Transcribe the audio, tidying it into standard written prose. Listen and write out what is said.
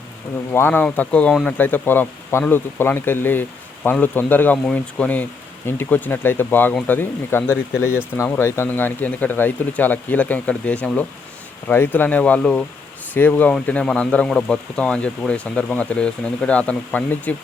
వాన తక్కువగా ఉన్నట్లయితే పొలానికి వెళ్ళి పనులు తొందరగా ముగించుకొని ఇంటికి వచ్చినట్లయితే బాగుంటుంది. మీకు అందరికీ తెలియజేస్తున్నాము రైతాంగానికి. ఎందుకంటే రైతులు చాలా కీలకం ఇక్కడ దేశంలో. రైతులు అనే వాళ్ళు సేఫ్గా ఉంటేనే మనందరం కూడా బతుకుతాం అని చెప్పి కూడా ఈ సందర్భంగా తెలియజేస్తున్నాం. ఎందుకంటే అతను పండించి.